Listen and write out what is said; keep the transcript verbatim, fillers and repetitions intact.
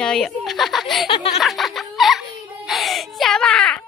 Ayo. Siapa?